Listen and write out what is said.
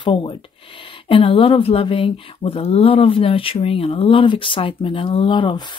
Forward. And a lot of loving with a lot of nurturing and a lot of excitement and a lot of